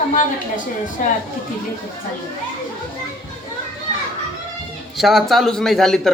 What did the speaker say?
मागटल्या शाळेत किती लेकर चालले. शाळा चालूच नाही झाली तर.